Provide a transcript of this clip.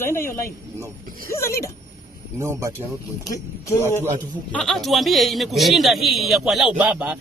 Enda hiyo line. No. He's a leader. No, but you're not going to. Hatuvuki. Ah, ah, tuambie imekushinda hii ya kuallow baba.